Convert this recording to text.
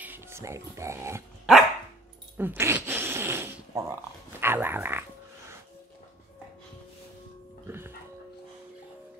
Smelly bear.